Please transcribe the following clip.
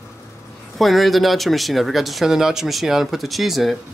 Pointing right at the nacho machine. I forgot to turn the nacho machine on and put the cheese in it.